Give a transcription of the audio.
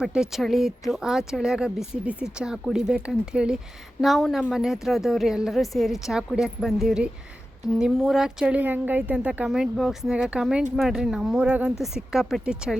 ಸಿಕ್ಕಾಪಟ್ಟೆ ಚಳಿ ಇತ್ತು. ಆ ಚಳಿಯಾಗ ಬಿಸಿ ಬಿಸಿ ಚಹಾ ಕುಡಿಬೇಕಂಥೇಳಿ ನಾವು ನಮ್ಮ ಮನೆ ಹತ್ರದವ್ರು ಎಲ್ಲರೂ ಸೇರಿ ಚಹಾ ಕುಡಿಯಕ್ಕೆ ಬಂದೀವಿ ರೀ. ನಿಮ್ಮೂರಾಗ ಚಳಿ ಹೆಂಗೈತೆ ಅಂತ ಕಮೆಂಟ್ ಬಾಕ್ಸ್ನಾಗ ಕಮೆಂಟ್ ಮಾಡಿರಿ. ನಮ್ಮೂರಾಗಂತೂ ಸಿಕ್ಕಾಪಟ್ಟೆ ಚಳಿ.